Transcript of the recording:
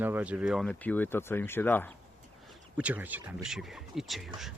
Żeby one piły to, co im się da. Uciekajcie tam do siebie. Idźcie już.